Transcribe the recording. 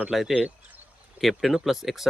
అట్లయితే captain plus X.